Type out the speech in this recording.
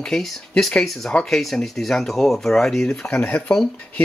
Case. This case is a hard case and it's designed to hold a variety of different kind of headphones.